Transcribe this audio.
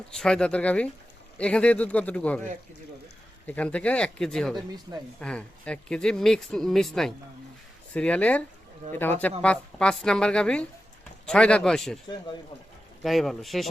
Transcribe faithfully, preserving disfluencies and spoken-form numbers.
ছয় দাঁতের গাভী। এখান থেকে দুধ কতটুকু হবে? এক কেজি পাবে। এখান থেকে এক কেজি হবে। মিস নাই। হ্যাঁ, এক KG mix miss নাই। সিরিয়ালের এটা হচ্ছে পাঁচ পাঁচ নাম্বার গাভী, ছয় দাঁত বয়সের। গাভী ভালো। গাই ভালো। সেই।